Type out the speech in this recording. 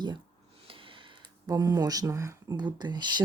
Вам можна бути щасливим.